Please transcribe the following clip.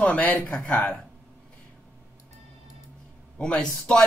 América, cara. Uma história.